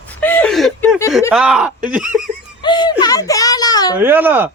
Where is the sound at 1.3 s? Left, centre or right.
Centre.